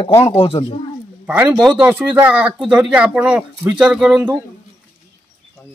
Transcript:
କ'ଣ କହୁଛନ୍ତି? ପାଣି ବହୁତ ଅସୁବିଧା, ଆକୁ ଧରିକି ଆପଣ ବିଚାର କରନ୍ତୁ।